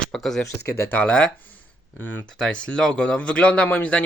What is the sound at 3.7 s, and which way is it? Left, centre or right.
Speech, left.